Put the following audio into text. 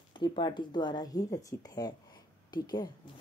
त्रिपाठी द्वारा ही रचित है, ठीक है।